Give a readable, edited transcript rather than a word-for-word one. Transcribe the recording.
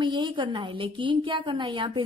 यही करना है, लेकिन क्या करना है, यहाँ पे।